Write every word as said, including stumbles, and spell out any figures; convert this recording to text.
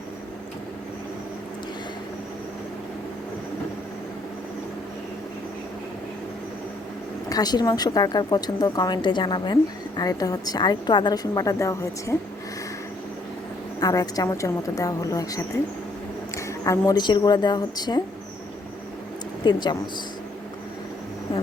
খাসির মাংস কার কার পছন্দ কমেন্টে জানাবেন। আর এটা হচ্ছে আরেকটু আদা রসুন বাটা দেওয়া হয়েছে, আরও এক চামচের মতো দেওয়া হলো একসাথে। আর মরিচের গুঁড়া দেওয়া হচ্ছে তিন চামচ।